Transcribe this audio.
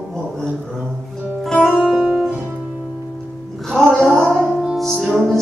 What went wrong. And Carly, I still miss.